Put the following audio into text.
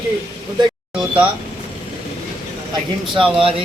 యువత అహింసావాది.